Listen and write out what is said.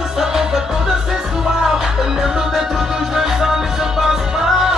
Essa boca toda sensual, olhando dentro dos meus olhos eu passo mal.